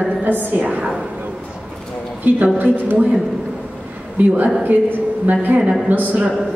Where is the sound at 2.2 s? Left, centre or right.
Right.